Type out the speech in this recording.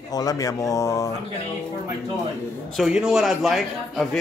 Hola, mi amor. I'm gonna eat for my toy. So you know what I'd like? A